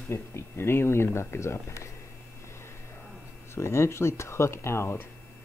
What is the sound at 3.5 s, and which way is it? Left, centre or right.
Speech, left.